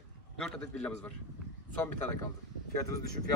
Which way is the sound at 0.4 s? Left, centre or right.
Centre.